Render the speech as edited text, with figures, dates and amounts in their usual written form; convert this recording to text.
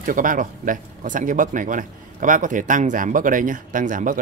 Cho các bác rồi. Đây, có sẵn cái bấc này các bác này. Các bác có thể tăng giảm bấc ở đây nhá, tăng giảm bấc.